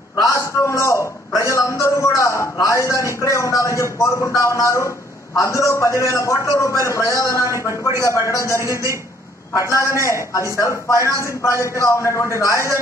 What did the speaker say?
రాష్ట్రంలో ప్రజలందరూ కూడా రాజధాని ఇక్కడే ఉండాలని చెప్పి కోరుకుంటా ఉన్నారు. అందులో 10,000 కోట్ల రూపాయల ప్రజాధనాన్ని పెట్టుబడిగా పెట్టడం జరిగింది. అట్లాగనే అది సెల్ఫ్ ఫైనాన్సింగ్ ప్రాజెక్టుగా ఉన్నటువంటి రాజధాని.